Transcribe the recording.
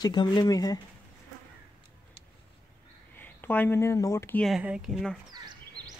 गमले में है। तो आज मैंने नोट किया है कि ना।